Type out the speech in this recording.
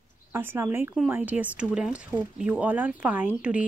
Assalamu alaikum my dear students, hope you all are fine. Today